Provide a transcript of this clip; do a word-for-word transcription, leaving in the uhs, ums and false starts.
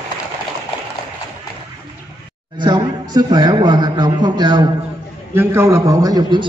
Sống, sức khỏe và hoạt động phong trào. Nhưng câu lạc bộ thể dục dưỡng.